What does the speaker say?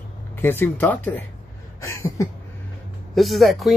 Can't seem to talk today. This is that Queen.